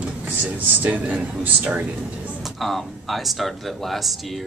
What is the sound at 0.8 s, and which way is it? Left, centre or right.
A man's voice, right.